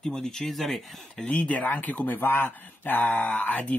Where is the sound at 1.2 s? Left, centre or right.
Left.